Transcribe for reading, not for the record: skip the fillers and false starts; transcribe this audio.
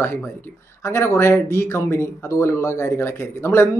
ഇബ്രാഹിം ആയിരിക്കും. അങ്ങനെ കുറേ ഡി കമ്പനി അതുപോലുള്ള കാര്യങ്ങളൊക്കെ ആയിരിക്കും. നമ്മൾ.